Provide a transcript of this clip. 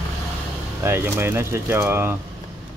Đây, trong đây nó sẽ cho.